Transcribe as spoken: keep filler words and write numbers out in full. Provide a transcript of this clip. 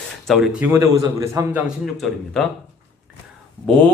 자, 우리 디모데후서 우리 삼 장 십육 절입니다.